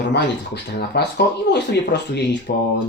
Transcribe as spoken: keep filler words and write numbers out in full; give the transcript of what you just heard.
Normalnie tylko tak na płasko i mogę sobie po prostu jeździć po.